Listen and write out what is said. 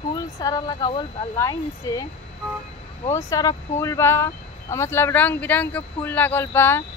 फूल सारा लगावल बा लाइन से, बहुत सारा फूल बा, मतलब रंग बिरंग के फूल लागल बा।